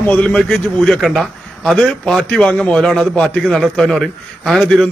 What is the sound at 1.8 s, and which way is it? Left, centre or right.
A man's voice, centre.